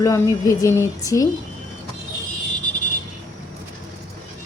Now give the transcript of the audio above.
আমি ভেজে নিচ্ছি।